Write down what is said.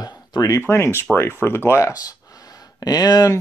3D printing spray for the glass. And